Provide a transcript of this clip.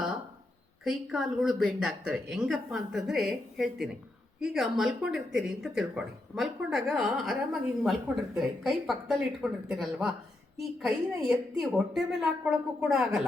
ಕೈ ಕಾಲುಗಳು ಬೆಂಡಾಗ್ತವೆ. ಹೆಂಗಪ್ಪ ಅಂತಂದರೆ ಹೇಳ್ತೀನಿ. ಈಗ ಮಲ್ಕೊಂಡಿರ್ತೀರಿ ಅಂತ ತಿಳ್ಕೊಳ್ಳಿ. ಮಲ್ಕೊಂಡಾಗ ಆರಾಮಾಗಿ ಹಿಂಗೆ ಮಲ್ಕೊಂಡಿರ್ತೀರಿ, ಕೈ ಪಕ್ಕದಲ್ಲಿ ಇಟ್ಕೊಂಡಿರ್ತೀರಲ್ವ, ಈ ಕೈನ ಎತ್ತಿ ಹೊಟ್ಟೆ ಮೇಲೆ ಹಾಕ್ಕೊಳ್ಳೋಕ್ಕೂ ಕೂಡ ಆಗಲ್ಲ.